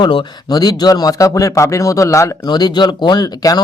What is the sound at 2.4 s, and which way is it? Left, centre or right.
Speech, left.